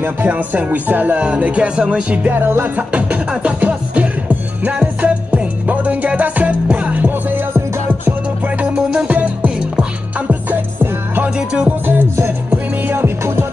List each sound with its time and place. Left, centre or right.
0.3 s speech: right
2.3 s music: right
2.9 s music: right
8.7 s music: centre
9.1 s music: right
11.3 s music: right
11.8 s music: right